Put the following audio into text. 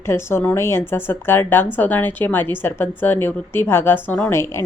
विठ्ठल सोनवणे यांचा सत्कार डांग सौदाण्याचे माजी सरपंच निवृत्ती भागा सोनवणे.